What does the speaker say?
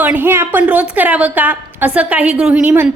पण हे आपण रोज करावं का, असं काही गृहिणी म्हणतात.